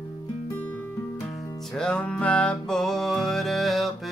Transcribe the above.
Tell my boy to help.